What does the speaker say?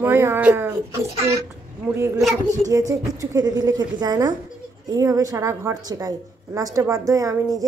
আর biscuit মুড়ি এগুলো সব ছিটিয়েছে, কিচ্ছু খেতে দিলে খেতে চায় না। এইভাবে সারা ঘর ছেটাই, লাস্টে বাধ্য হয়ে আমি নিজে।